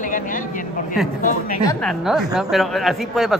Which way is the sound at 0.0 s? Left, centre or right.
Left.